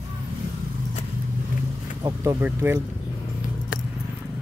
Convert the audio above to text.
October 12.